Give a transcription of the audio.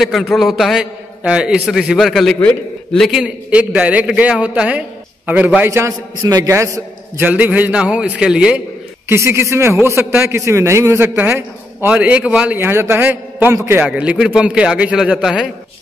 Control होता है इस रिसीवर का लिक्विड, लेकिन एक डायरेक्ट गया होता है। अगर बाई चांस इसमें गैस जल्दी भेजना हो, इसके लिए किसी किसी में हो सकता है, किसी में नहीं भी हो सकता है। और एक वाल यहाँ जाता है पंप के आगे, लिक्विड पंप के आगे चला जाता है।